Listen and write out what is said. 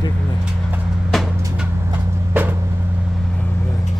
Teşekkürler. Evet.